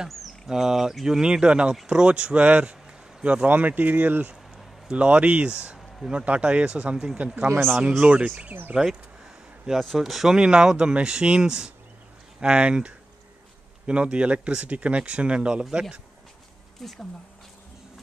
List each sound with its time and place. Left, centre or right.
0.2 s a sound: centre
1.0 s speech: centre
3.4 s speech: right
7.4 s speech: right
8.0 s speech: right
9.8 s speech: centre
10.3 s speech: centre
16.8 s speech: centre